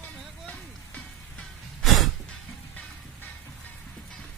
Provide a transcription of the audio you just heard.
(no speech)